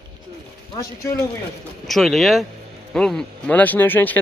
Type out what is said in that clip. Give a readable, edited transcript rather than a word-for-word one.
Mana shu 3 oylik bo'lgan shu. 3 oylik, a? Mana shuni o'sha.